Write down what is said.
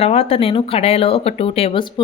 తర్వాత నేను కడాయిలో ఒక 2 టేబుల్ స్పూన్.